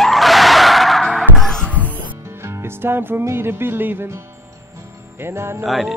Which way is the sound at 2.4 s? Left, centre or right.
Right.